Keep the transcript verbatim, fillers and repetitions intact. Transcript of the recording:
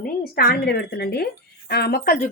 Stand మీద పెడుతున్నాండి. మొక్కలు.